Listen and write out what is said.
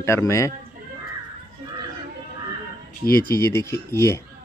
में ये चीज़ें देखिए, ये।